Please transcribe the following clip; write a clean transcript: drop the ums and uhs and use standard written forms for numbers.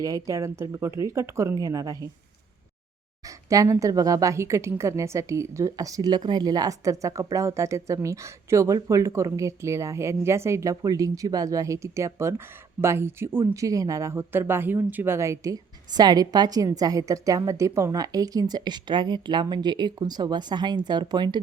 आहे. त्यानंतर मी कटोरी कट करून घेणार आहे. त्यानंतर बघा, बाही कटिंग करण्यासाठी जो शिल्लक राहिलेला अस्तरचा कपडा होता त्याचं मी चोबल फोल्ड करून घेतलेला आहे आणि ज्या साईडला फोल्डिंगची बाजू आहे तिथे आपण बाहीची उंची घेणार आहोत. तर बाही उंची बघा इथे 5.5 इंच आहे, तर त्यामध्ये 0.75 इंच एक्स्ट्रा घेतला, म्हणजे एकूण 6.25 इंचावर पॉईंट.